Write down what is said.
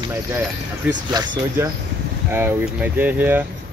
My guy, Chris Black Soldier, with my guy here.